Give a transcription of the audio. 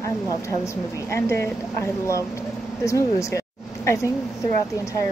I loved how this movie ended. I loved this movie was good. I think throughout the entire